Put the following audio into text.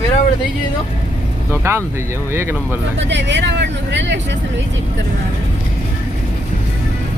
વેરાવળ થઈ જાય તો તો કામ થઈ જાય, હું એક નંબર લાગે. બધા વેરાવળનું railway station visit કરવા આવે.